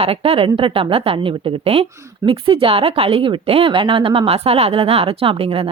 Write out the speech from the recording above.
கரெக்டாக 2.5 டம்ளர் தண்ணி விட்டுக்கிட்டேன். மிக்ஸி ஜாரை கழுகி விட்டேன். வேணா நம்ம மசாலா அதில் தான் அரைச்சோம் அப்படிங்கிறதுனால.